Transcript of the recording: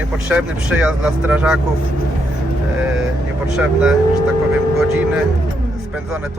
Niepotrzebny przyjazd dla strażaków, niepotrzebne, że tak powiem, godziny spędzone.